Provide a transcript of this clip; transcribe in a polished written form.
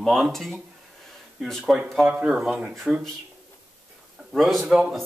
Monty. He was quite popular among the troops. Roosevelt.